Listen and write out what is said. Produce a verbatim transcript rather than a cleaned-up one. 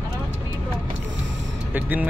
एक दिन में।